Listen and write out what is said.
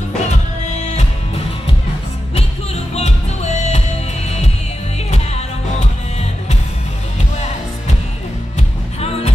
Falling. We could have walked away, we had a warning. You asked me how.